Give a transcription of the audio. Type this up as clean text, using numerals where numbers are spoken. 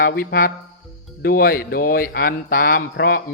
วิภัตติ ด้วยโดยอันตามเพราะ